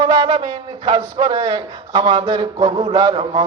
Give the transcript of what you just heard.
আলামিন খাস করে আমাদের কবুল আর।